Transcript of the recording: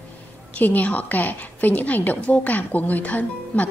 Khi nghe họ kể về những hành động vô cảm của người thân mà.